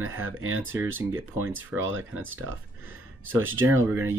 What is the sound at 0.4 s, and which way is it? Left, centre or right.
Speech, right.